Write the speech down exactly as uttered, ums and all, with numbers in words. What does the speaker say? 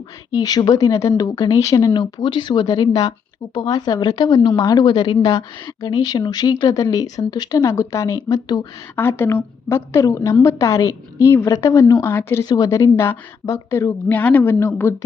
ಈ ಶುಭ ದಿನದಂದು ಗಣೇಶನನ್ನು ಪೂಜಿಸುವುದರಿಂದ, ಉಪವಾಸ ವ್ರತವನ್ನು ಮಾಡುವುದರಿಂದ ಗಣೇಶನು ಶೀಘ್ರದಲ್ಲಿ ಸಂತುಷ್ಟನಾಗುತ್ತಾನೆ ಮತ್ತು ಆತನು ಭಕ್ತರು ನಂಬುತ್ತಾರೆ. ಈ ವ್ರತವನ್ನು ಆಚರಿಸುವುದರಿಂದ ಭಕ್ತರು ಜ್ಞಾನವನ್ನು, ಬುದ್ಧಿ.